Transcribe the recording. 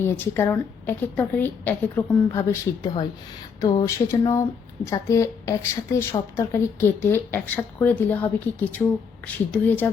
নিয়েছি, কারণ এক এক তরকারি এক এক রকমভাবে সিদ্ধ হয়। তো সেজন্য যাতে একসাথে সব তরকারি কেটে একসাথ করে দিলে হবে কি কিছু সিদ্ধ হয়ে যাবে।